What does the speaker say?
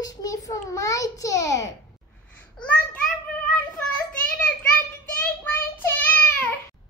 Push me from my chair. Look, everyone, Palestine is trying to take my chair.